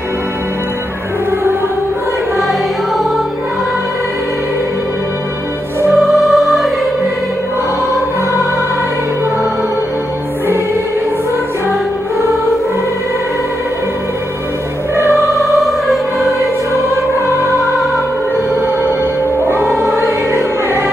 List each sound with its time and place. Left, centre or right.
5.9 s music: centre
15.0 s music: centre
19.6 s music: centre
20.1 s music: right